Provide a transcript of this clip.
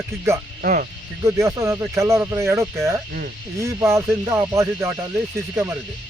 ಕಿಗ್ಗ. ಕಿಗ್ಗ ದೇವಸ್ಥಾನ ಹತ್ರ ಕೆಲವ್ರ ಹತ್ರ ಎಡಕ್ಕೆ ಈ ಪಾಲ್ಸಿಂದ ಆ ಪಾಲ್ಸಿ ದಾಟಲ್ಲಿ CC camera ಇದೆ.